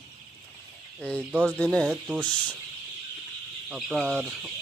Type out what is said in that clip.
এই 10 দিনে তুষ আপনার।